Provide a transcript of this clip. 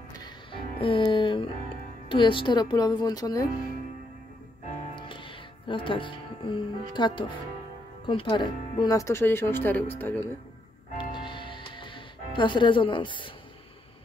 Tu jest czteropolowy włączony. Teraz tak, cutoff, compare, był na 164 ustawiony. Teraz rezonans.